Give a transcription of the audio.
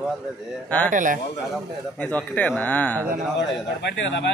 ఇది ఒక్కటేనా?